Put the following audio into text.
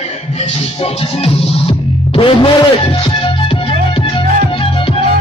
Good morning.